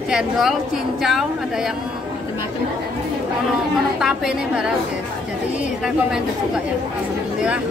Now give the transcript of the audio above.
Cendol, cincau, ada yang macam-macam. Ono tape ini barang, guys. Jadi recommended juga ya. Alhamdulillah.